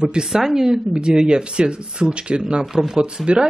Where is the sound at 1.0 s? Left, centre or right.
Right.